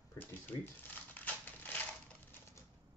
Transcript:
Pretty sweet.